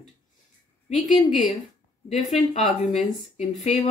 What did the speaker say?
We can give different arguments in favor.